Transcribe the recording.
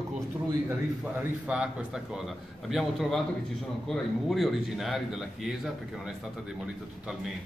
Rifà questa cosa. Abbiamo trovato che ci sono ancora i muri originari della chiesa, perché non è stata demolita totalmente.